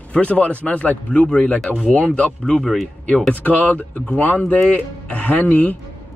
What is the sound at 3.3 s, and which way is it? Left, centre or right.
A man's voice, left.